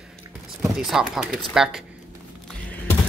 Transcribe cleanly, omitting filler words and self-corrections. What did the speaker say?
Let's put these Hot Pockets back.